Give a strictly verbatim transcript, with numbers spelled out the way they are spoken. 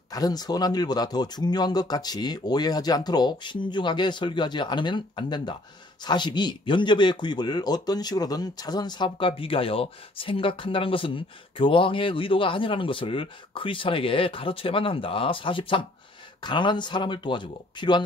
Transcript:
다른 선한 일보다 더 중요한 것 같이 오해하지 않도록 신중하게 설교하지 않으면 안 된다. 사십이. 면죄부의 구입을 어떤 식으로든 자선사업과 비교하여 생각한다는 것은 교황의 의도가 아니라는 것을 크리스찬에게 가르쳐야만 한다. 사십삼. 가난한 사람을 도와주고 필요한